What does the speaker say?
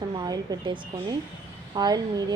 Oil పెట్టేసుకొని oil medium.